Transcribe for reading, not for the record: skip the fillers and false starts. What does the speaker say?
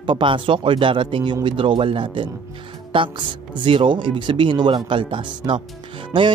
Papasok or darating yung withdrawal natin. Tax 0, ibig sabihin walang kaltas, no? Ngayon,